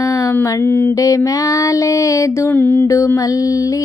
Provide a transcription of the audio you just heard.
ಮಂಡೆ ಮ್ಯಾಲೆ ದುಂಡು ಮಲ್ಲಿ.